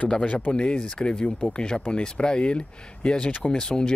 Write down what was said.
Estudava japonês, escrevia um pouco em japonês para ele e a gente começou um